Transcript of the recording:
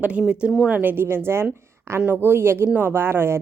হিমিতুন মুড়ানি দিবেন যেন আর নগো ইয়াগি ন বার হয়।